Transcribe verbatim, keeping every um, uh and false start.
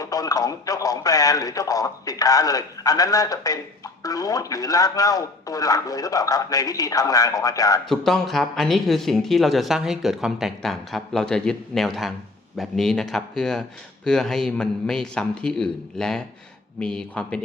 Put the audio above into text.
ตนของเจ้าของแบรนด์หรือเจ้าของสินค้าเลย อันนั้นน่าจะเป็น root หรือรากเหง้าตัวหลักเลยหรือเปล่าครับ ในวิธีทำงานของอาจารย์ ถูกต้องครับ อันนี้คือสิ่งที่เราจะสร้างให้เกิดความแตกต่างครับ เราจะยึดแนวทางแบบนี้นะครับ เพื่อเพื่อให้มันไม่ซ้ำที่อื่น และมีความเป็น